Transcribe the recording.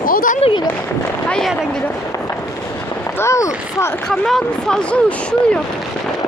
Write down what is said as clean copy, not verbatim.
Oradan da geliyor. Her yerden geliyor. Daha kameranın fazla ışığı yok.